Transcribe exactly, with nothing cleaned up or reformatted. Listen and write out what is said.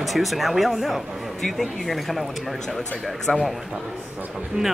Too, so now we all know. Do you think you're gonna come out with merch that looks like that? Because I want one. No.